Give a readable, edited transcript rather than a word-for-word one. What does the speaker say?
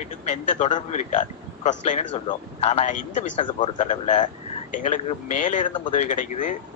எந்த தொடர்பும் இருக்காது, கிராஸ் லைன்னு சொல்லுவோம். ஆனா இந்த பிசினஸை பொறுத்த அளவுல எங்களுக்கு மேல இருந்து உதவி கிடைக்குது.